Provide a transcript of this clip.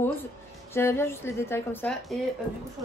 Rose. J'aimais bien juste les détails comme ça. Et du coup sur